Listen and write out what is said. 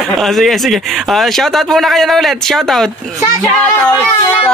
Sige, sige. Shoutout muna kayo na ulit. Shoutout. Shout out!